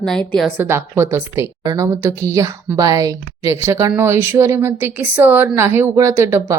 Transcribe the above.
नाही ती असं दाखवत असते. अर्णव म्हणतो की या बाय. प्रेक्षकांनो, ऐश्वर्या म्हणते की सर, नाही उघडा ते डब्बा.